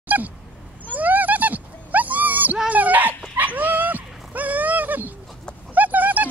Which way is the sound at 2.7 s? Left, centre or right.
Right.